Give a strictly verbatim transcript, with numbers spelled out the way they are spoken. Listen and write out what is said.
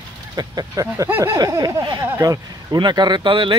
Una carreta de leña.